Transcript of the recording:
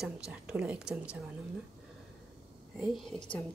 चम्चा, ठुलो एक चम्चा भनौँ न है, एक चम्चा।